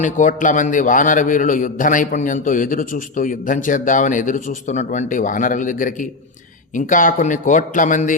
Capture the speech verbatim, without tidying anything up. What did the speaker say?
కోట్ల మంది వానర వీరులు యుద్ధ నైపుణ్యంతో ఎదురు చూస్తూ యుద్ధం చేద్దామని ఎదురు చూస్తున్నటువంటి వానరుల దగ్గరికి, ఇంకా కొన్ని కోట్ల మంది.